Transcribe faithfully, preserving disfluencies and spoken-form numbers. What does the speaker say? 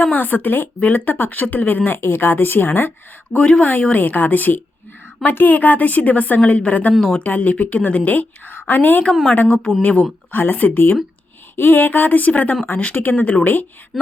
മാസത്തിലെ വെളുത്ത പക്ഷത്തിൽ വരുന്ന ഏകാദശിയാണ് ഗുരുവായൂർ ഏകാദശി. മറ്റ് ഏകാദശി ദിവസങ്ങളിൽ വ്രതം നോറ്റാൽ ലഭിക്കുന്നതിന്റെ അനേകം മടങ്ങ് പുണ്യവും ഫലസിദ്ധിയും ഈ ഏകാദശി വ്രതം അനുഷ്ഠിക്കുന്നതിലൂടെ.